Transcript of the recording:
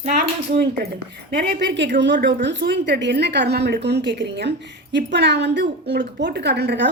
Normal sewing thread. நிறைய பேர் கேட்குற இன்னொரு டவுட் வந்து சூயிங் த்ரெட் என்ன கலர் மேம் எடுக்கணும்னு கேட்குறீங்க. இப்போ நான் வந்து உங்களுக்கு போட்டு காட்டுன்றதுக்காக.